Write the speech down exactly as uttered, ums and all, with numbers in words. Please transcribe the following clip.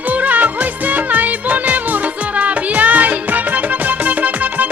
বুড়া হইছে নাই বনে মোর জোড়া বিয়াই।